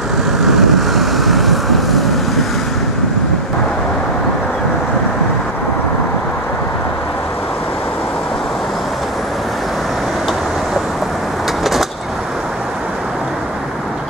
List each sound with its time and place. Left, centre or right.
0.6 s vehicle: centre